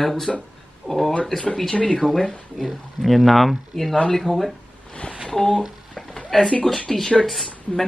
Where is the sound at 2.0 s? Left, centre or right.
Centre.